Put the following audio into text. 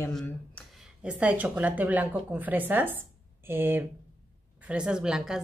Esta de chocolate blanco con fresas, fresas blancas.